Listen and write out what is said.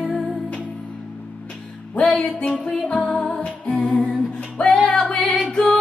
Where you think we are and where we're going.